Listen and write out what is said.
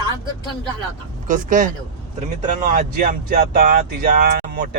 अगं थंड झाला होता. कस काय? तर मित्रांनो, आजी आमची आता तिच्या मोठ्या.